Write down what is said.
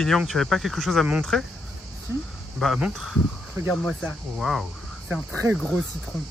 Yang, tu avais pas quelque chose à me montrer? Si. Bah montre. Regarde-moi ça. Waouh. C'est un très gros citron.